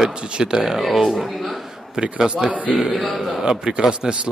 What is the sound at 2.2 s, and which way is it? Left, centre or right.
Speech, right.